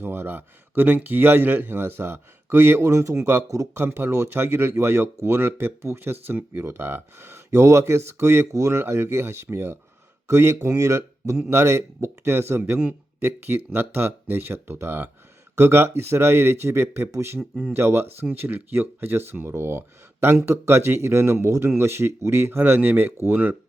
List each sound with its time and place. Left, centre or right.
0.0 s speech: right